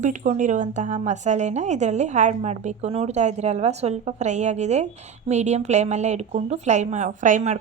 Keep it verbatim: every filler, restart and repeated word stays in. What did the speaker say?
ಬಿಟ್ಕೊಂಡಿರುವಂತಹ ಮಸಾಲೆನ ಇದರಲ್ಲಿ ಆ್ಯಡ್ ಮಾಡಬೇಕು. ನೋಡ್ತಾ ಇದ್ದೀರಲ್ವ, ಸ್ವಲ್ಪ ಫ್ರೈ ಆಗಿದೆ. ಮೀಡಿಯಮ್ ಫ್ಲೇಮಲ್ಲೇ ಇಟ್ಕೊಂಡು ಫ್ರೈ ಮಾ ಫ್ರೈ.